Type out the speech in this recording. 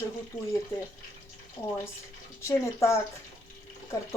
Готуєте. Ось. Чи не так картоплю.